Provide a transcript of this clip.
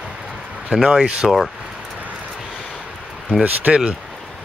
It's an eyesore. And there's still